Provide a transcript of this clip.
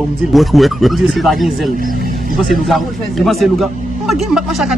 M di l. M di l si l pa gen zèl. Li panse lougawou. Li panse lougawou. M pa mache ak.